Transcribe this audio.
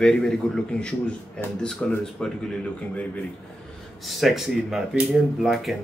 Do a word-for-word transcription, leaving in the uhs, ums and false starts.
Very, very good looking shoes, and this color is particularly looking very, very sexy in my opinion. Black and